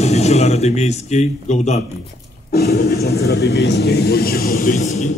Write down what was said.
Przedstawiciela Rady Miejskiej w Gołdapi. Przewodniczący Rady Miejskiej Wojciech Hołdyński.